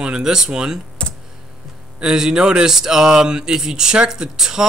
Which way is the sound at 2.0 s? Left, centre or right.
Centre.